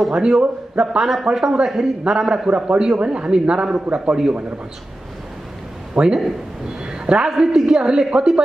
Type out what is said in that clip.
भनियो र पाना पल्टाउँदाखेरि नराम्रा कुरा पढियो भने हामी नराम्रो कुरा पढियो भनेर भन्छौँ, होइन? राजनीतिज्ञहरूले कतिपय।